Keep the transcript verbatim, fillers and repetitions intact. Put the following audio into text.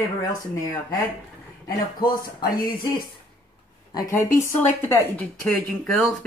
Whatever else in there I've had. And of course, I use this. Okay, be select about your detergent, girls.